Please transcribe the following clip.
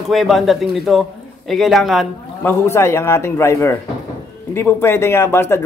Kuweba ang dating nito, eh kailangan mahusay ang ating driver. Hindi po pwede nga basta.